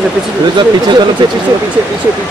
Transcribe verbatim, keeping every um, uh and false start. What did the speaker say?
पीछे पीछे चलो, पीछे पीछे पीछे पीछे।